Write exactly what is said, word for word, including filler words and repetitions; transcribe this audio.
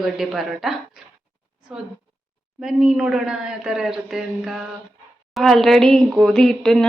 ಆಲೂಗಡ್ಡೆ ಪರೋಟ. ಸೊ ಬನ್ನಿ ನೋಡೋಣ ಯಾವ ಥರ ಇರುತ್ತೆ ಅಂತ. ಆಲ್ರೆಡಿ ಗೋಧಿ ಹಿಟ್ಟನ್ನು.